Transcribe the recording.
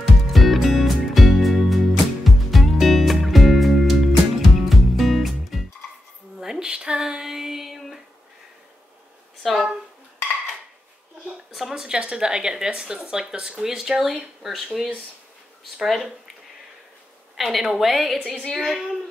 Lunchtime! So, someone suggested that I get this. That's like the squeeze jelly or squeeze spread. And in a way, it's easier.